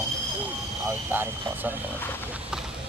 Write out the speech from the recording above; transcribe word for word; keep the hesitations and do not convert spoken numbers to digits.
ឲ្យតានេះខកសិនកុំឲ្យ។